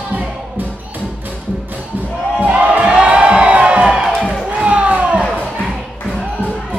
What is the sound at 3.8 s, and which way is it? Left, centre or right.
Music, centre.